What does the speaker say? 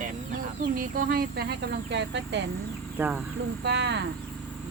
นนะครับ พรุ่งนี้ก็ให้ไปให้กำลังใจป้าแตน จ้า ลุงป้า